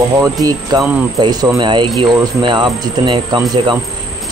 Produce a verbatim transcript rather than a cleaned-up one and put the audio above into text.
बहुत ही कम पैसों में आएगी और उसमें आप जितने कम से कम।